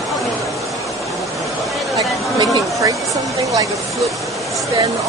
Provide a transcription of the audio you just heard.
Like making crepe or something, like a food stand.